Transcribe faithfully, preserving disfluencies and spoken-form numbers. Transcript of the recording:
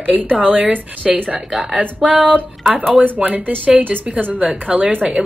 eight dollars. Shades that I got as well. I've always wanted this shade just because of the colors. Like, it